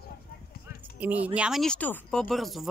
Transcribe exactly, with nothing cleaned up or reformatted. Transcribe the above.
Еми, няма нищо. По-бързо.